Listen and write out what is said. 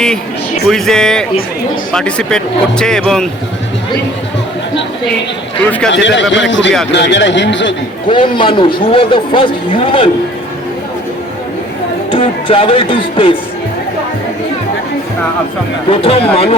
কুইজে participate করছে এবং পুরস্কার জেতার ব্যাপারে খুবই আগ্রহী। কোন মানুষ, who was the first human to travel to space? প্রথম মানুষ।